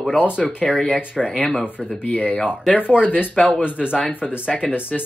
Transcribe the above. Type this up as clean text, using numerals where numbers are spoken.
Would also carry extra ammo for the BAR. Therefore, this belt was designed for the second assist.